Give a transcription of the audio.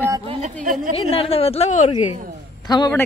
इन्ना तो मतलब और के। थम अपने।